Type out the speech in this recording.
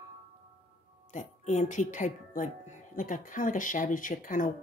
That antique type, like a kind of like a shabby chic kind of